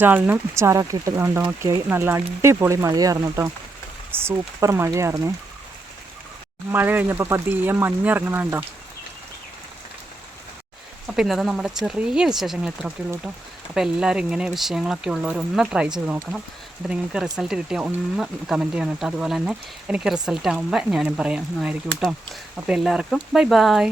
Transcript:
ചാളിനും ചാരമൊക്കെ ഇട്ട് കണ്ടോ ഓക്കെയായി. നല്ല അടിപൊളി മഴയായിരുന്നു കേട്ടോ, സൂപ്പർ മഴയായിരുന്നേ. മഴ കഴിഞ്ഞപ്പോൾ പതിയെ മഞ്ഞിറങ്ങണുണ്ടോ. അപ്പോൾ ഇന്നത്തെ നമ്മുടെ ചെറിയ വിശേഷങ്ങൾ ഇത്രയൊക്കെ ഉള്ളൂ കേട്ടോ. അപ്പോൾ എല്ലാവരും ഇങ്ങനെ വിഷയങ്ങളൊക്കെ ഉള്ളവരൊന്ന് ട്രൈ ചെയ്ത് നോക്കണം. അപ്പോൾ നിങ്ങൾക്ക് റിസൾട്ട് കിട്ടിയാൽ ഒന്ന് കമൻറ്റ് ചെയ്യണം കേട്ടോ. അതുപോലെ തന്നെ എനിക്ക് റിസൾട്ട് ആകുമ്പോൾ ഞാനും പറയാം ആയിരിക്കും കേട്ടോ. അപ്പോൾ എല്ലാവർക്കും ബൈ ബൈ.